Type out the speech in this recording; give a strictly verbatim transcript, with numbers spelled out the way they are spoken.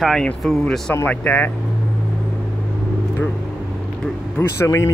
Italian food or something like that. Bru- Bru- Brucellini.